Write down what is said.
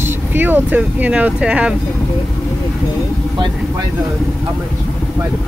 Fuel to, you know, to have. By the how much, by the